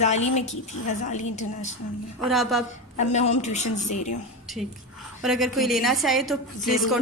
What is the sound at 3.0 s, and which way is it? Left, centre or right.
A woman's voice, centre.